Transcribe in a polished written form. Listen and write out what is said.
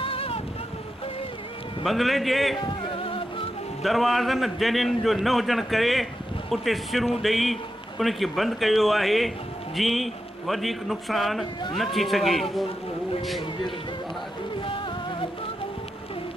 بنگلي جي دروازن درين جو نه هجڻ ڪري اتي سرون ڏئي ان کي بند ڪيو ويو آهي جيئن وڌيڪ نقصان نه ٿي سگهي.